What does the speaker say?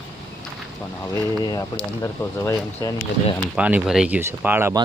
પણ હવે આપણે અંદર તો જવાય એમ છે નહીં, બધે આમ પાણી ભરાઈ ગયું છે, પાળા બંધ.